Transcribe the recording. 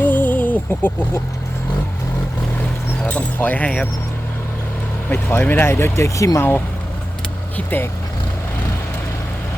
เราต้องถอยให้ครับ ไม่ถอยไม่ได้ เดี๋ยวเจอขี้เมา ขี้แตก